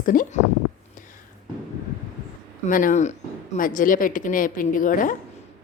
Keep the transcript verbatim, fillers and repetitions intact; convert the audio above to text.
మనం మధ్యలో పెట్టుకునే పిండి కూడా.